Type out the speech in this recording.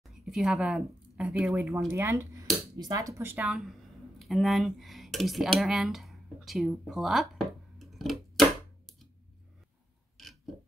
If you have a heavier weighted one at the end, use that to push down, and then use the other end to pull up.